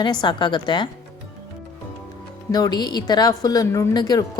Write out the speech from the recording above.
ಸಾಕಾಗುತ್ತೆ. ನೋಡಿ, ಈ ಥರ ಫುಲ್ ನುಣ್ಣಗೆ.